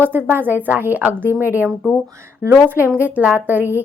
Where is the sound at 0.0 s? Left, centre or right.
Right.